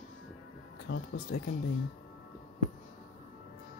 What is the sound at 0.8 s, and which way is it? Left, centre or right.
Speech, left.